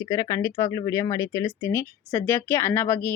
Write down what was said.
ಸಿಕ್ಕಿದ್ರೆ ಖಂಡಿತವಾಗ್ಲೂ ವಿಡಿಯೋ ಮಾಡಿ ತಿಳಿಸ್ತೀನಿ. ಸದ್ಯಕ್ಕೆ ಅನ್ನಭಾಗ್ಯ.